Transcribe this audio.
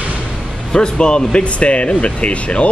First ball in the Big Stan Invitational.